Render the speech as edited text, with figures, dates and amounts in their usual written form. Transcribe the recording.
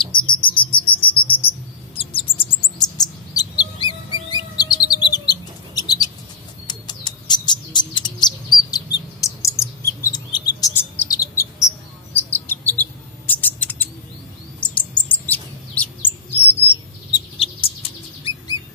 (no speech)